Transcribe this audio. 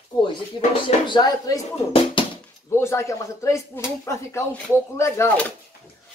Coisa que você usar é 3 por 1. Vou usar aqui a massa 3 por 1 para ficar um pouco legal.